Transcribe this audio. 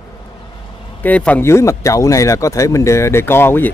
Cái phần dưới mặt chậu này là có thể mình decor quý vị.